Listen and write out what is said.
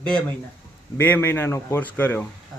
2 મહિના. 2 મહિનાનો કોર્સ કર્યો.